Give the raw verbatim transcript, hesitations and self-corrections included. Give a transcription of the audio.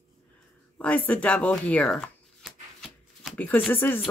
Why is the devil here? Because this is